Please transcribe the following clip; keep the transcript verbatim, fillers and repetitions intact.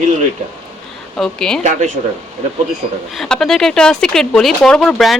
এটা ওকে, আঠাইশশো টাকা, এটা পঁচিশশো টাকা। আপনাদেরকে একটা সিক্রেট বলি, বড় বড় ব্র্যান্ড।